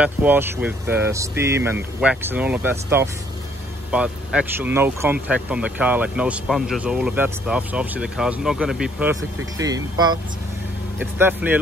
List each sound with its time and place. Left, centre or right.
0.0 s speech: centre